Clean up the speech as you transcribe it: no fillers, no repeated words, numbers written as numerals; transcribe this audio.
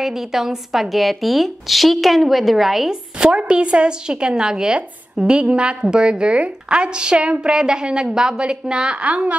Ditong spaghetti, chicken with rice, 4 pieces chicken nuggets, Big Mac burger, at syempre dahil nagbabalik na ang